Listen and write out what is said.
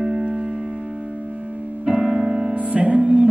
戦。